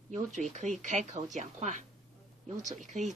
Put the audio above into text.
有嘴可以开口讲话，有嘴可以。